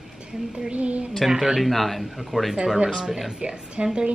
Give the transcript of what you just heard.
10:39. 10:39, according to our wristband. This, yes, 10:39.